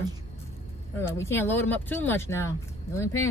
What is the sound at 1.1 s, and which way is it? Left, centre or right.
Speech, centre.